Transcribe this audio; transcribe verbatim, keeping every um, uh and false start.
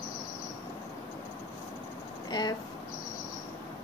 F.